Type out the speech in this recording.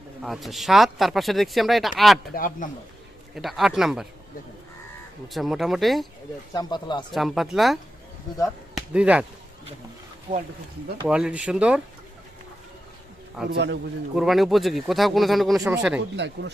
আচ্ছা, 7, তার পাশে দেখছি আমরা এটা 8। এটা 8 নাম্বার। এটা 8 নাম্বার। দেখেন। আচ্ছা, মোটামুটি এই যে চাম্পাতলা আছে। চাম্পাতলা। দুই দাঁত। দুই দাঁত। দেখেন, কোয়ালিটি খুব সুন্দর। কোয়ালিটি সুন্দর। আচ্ছা, কুরবানি উপযোগী। কোরবানি উপযোগী, কোথাও কোনো ধরনের কোনো সমস্যা নেই। খুদ নাই কোনো।